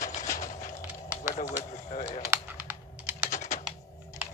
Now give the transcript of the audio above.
Ugadowe.